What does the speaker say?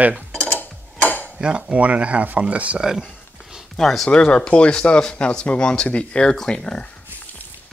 Yeah, 1.5 on this side. All right, so there's our pulley stuff. Now let's move on to the air cleaner.